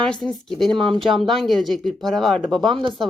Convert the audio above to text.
Dersiniz ki benim amcamdan gelecek bir para vardı, babam da